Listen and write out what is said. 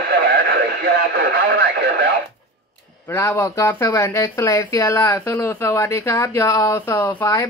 7 X-ray Sierra Zulu 59 QSL. Bravo Golf 7 X-ray Sierra Zulu สวัสดีครับ You also 5.